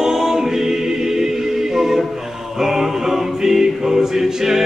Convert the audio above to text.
Only a comfy cozy chair.